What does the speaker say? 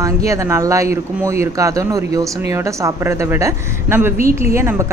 வாங்கி அதை நல்லா இருக்குமோ இருக்காதோன்னு ஒரு யோசனையோடு சாப்பிட்றத விட நம்ம வீட்லேயே நம்ம.